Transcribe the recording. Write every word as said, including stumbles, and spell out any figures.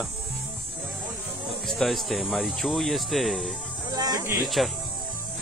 Aquí está este Marichu y este Richard.